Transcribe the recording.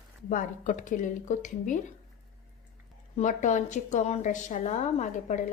बारीक कट केलेली कोथिंबीर. मटन, चिकन, रश्श्याला मागे पडेल.